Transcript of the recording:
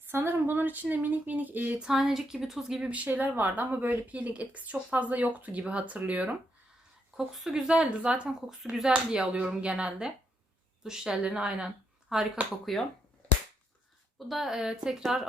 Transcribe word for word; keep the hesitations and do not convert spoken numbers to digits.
Sanırım bunun içinde minik minik e, tanecik gibi, tuz gibi bir şeyler vardı ama böyle peeling etkisi çok fazla yoktu gibi hatırlıyorum. Kokusu güzeldi. Zaten kokusu güzel diye alıyorum genelde. Duş jellerini aynen. Harika kokuyor. Bu da e, tekrar.